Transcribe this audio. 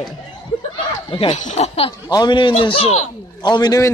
Okay. I'm doing this.